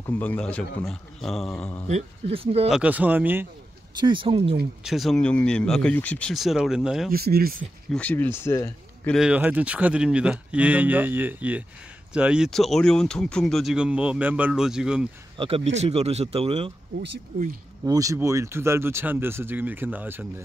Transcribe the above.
금방 나으셨구나. 네, 알겠습니다. 아까 성함이? 최성용. 최성용님. 아까 67세라고 그랬나요? 61세. 61세. 그래요. 하여튼 축하드립니다. 예. 자, 이 어려운 통풍도 지금 뭐 맨발로 지금 아까 며칠 걸으셨다고 그래요? 55일. 55일, 두 달도 채 안 돼서 지금 이렇게 나으셨네요.